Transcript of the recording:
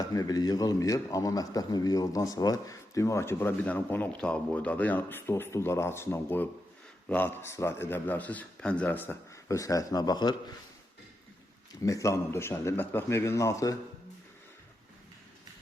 Mebeli yığılmayıb, amma mətbəx mebeli yığıldıqdan sonra demək olar ki, bura bir dənə qonaq otağı boydadır. Yəni stol, stul da rahatçılıqla qoyub rahat istirahət edə bilərsiniz. Pəncərəsi də öz həyətinə baxır. Metlaqla döşənilib mətbəx mebelinin altı.